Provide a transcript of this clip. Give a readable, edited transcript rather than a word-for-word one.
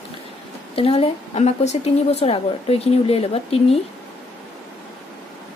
তেনেহ'লে আমাক কৈছে 3 বছৰ আগৰ, তো এইখিনি উলিয়াই ল'বা। 3।